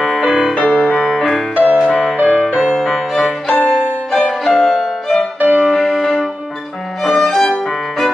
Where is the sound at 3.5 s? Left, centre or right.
Left.